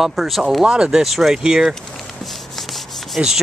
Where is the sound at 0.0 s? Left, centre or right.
Centre.